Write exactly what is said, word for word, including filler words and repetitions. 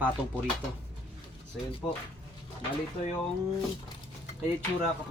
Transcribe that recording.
Patong po rito. So yun po. Bali ito yung kaya tsura.